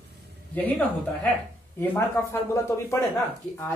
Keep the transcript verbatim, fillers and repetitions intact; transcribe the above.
यही ना होता है। एम आर का फार्मूला तो अभी पढ़े ना कि आर।